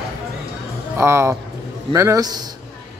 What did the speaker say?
Menace.